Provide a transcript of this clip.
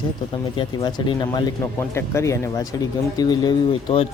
તો તમે ત્યાંથી વાછડીના માલિકનો કોન્ટેક્ટ કરી અને વાછડી ગમતી હોય લેવી હોય તો જ.